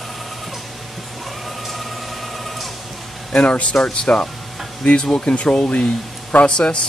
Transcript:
And our start-stop. These will control the process.